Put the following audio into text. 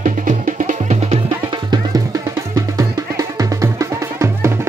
(no speech)